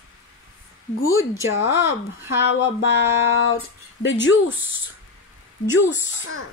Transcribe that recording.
Good job. How about the juice? Juice.